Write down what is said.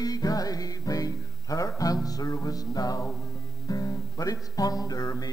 Gave me, her answer was no. But it's under me.